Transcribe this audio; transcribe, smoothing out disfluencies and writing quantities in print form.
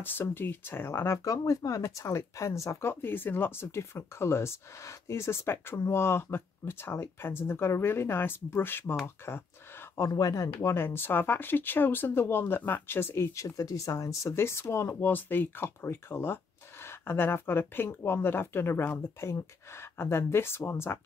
Some detail, and I've gone with my metallic pens. I've got these in lots of different colours. These are Spectrum Noir metallic pens, and they've got a really nice brush marker on one end. So I've actually chosen the one that matches each of the designs. So this one was the coppery colour, and then I've got a pink one that I've done around the pink, and then this one's